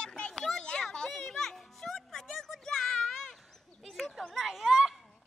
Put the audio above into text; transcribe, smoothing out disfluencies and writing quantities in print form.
Sút kiểu gì vậy? Sút mà như con gà ấy. Đi sút kiểu này ấy.